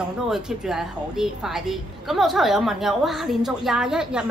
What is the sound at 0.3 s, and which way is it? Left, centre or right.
A woman's voice, centre.